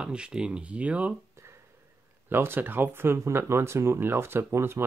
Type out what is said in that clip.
Die stehen hier. Laufzeit Hauptfilm 119 Minuten, Laufzeit Bonusmaterial.